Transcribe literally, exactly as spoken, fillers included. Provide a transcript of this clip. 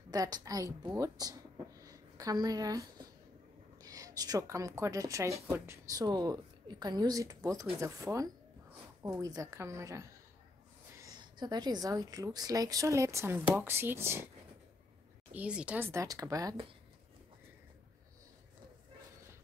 That I bought, camera stroke camcorder tripod. So you can use it both with the phone or with the camera. So that is how it looks like. So let's unbox it. Is it has that bag.